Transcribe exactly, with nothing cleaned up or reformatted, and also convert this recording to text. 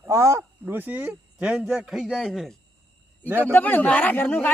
આ ડોશી જેન જે ખાઈ જાય છે. તો પણ મારા ઘરનું.